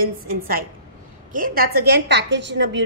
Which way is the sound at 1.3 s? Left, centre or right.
Right.